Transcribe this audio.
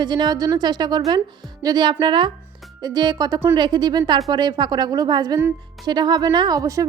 ভেজে নেওয়ার জন্য চেষ্টা করবেন। যদি আপনারা যে কতক্ষণ রেখে দিবেন তারপরে পাকোড়াগুলো ভাজবেন সেটা হবে না, অবশ্যই।